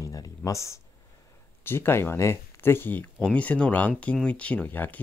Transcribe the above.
になります。次回はね、ぜひお店のランキング1位の焼き